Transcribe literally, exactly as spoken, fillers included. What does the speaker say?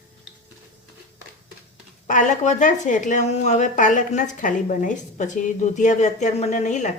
પાલક વધારે છે એટલે હું હવે પાલકના જ ખાલી બનાવીશ. પછી દૂધિયા હવે અત્યારે મને નહીં લાગતું.